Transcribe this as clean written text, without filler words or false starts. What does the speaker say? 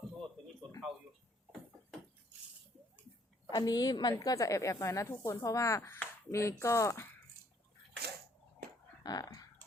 โอ้ตัวนี้สนเข้าอยู่ อันนี้มันก็จะแอบๆหน่อยนะทุกคนเพราะว่าเมย์ก็